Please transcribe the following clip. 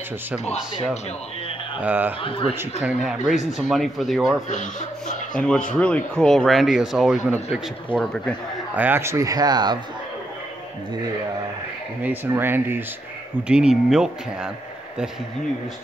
Or 77 with Richie Cunningham, raising some money for the orphans. And what's really cool, Randy has always been a big supporter. Big fan. I actually have the Amazing Randy's Houdini milk can that he used.